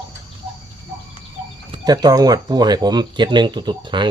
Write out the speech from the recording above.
แต่ตองวดปูให้ผม71ตุดๆหาง